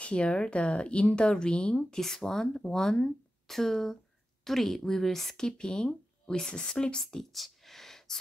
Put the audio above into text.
Here the in the ring, this one, 1, 2, 3, we will skipping with a slip stitch.